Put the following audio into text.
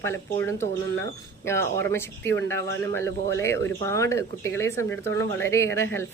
പലപ്പോഴും തോന്നുന്ന ഓർമ്മശക്തി ഉണ്ടാവാനും അതുപോലെ ഒരുപാട് കുട്ടികളെ സംബന്ധിച്ചിടത്തോളം വളരെയേറെ ഹെൽപ്ഫുൾ.